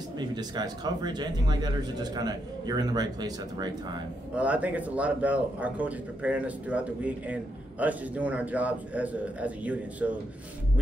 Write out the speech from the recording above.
Maybe disguise coverage, anything like that, or is it just kind of you're in the right place at the right time? Well, I think it's a lot about our coaches preparing us throughout the week and us just doing our jobs as a unit. So.